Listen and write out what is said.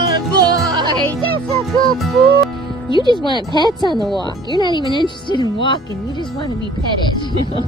Good boy! That's a good boy! You just want pets on the walk. You're not even interested in walking. You just want to be petted.